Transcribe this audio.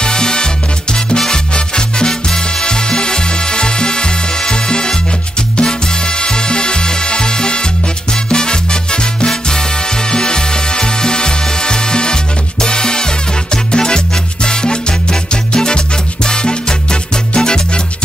(no speech)